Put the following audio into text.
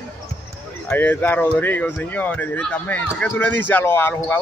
Ahí está Rodrigo, señores, directamente. ¿Qué tú le dices a los jugadores?